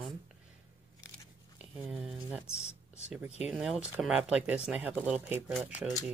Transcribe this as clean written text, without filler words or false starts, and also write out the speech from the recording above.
And that's super cute. And they all just come wrapped like this, and they have a little paper that shows you.